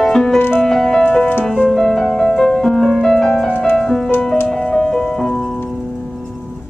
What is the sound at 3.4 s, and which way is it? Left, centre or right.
Music, left.